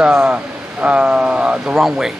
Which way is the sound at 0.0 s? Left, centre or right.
Centre.